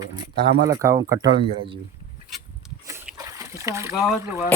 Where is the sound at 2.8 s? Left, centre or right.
Centre.